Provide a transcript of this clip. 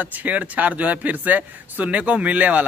छेड़छाड़ जो है फिर से सुनने को मिलने वाला।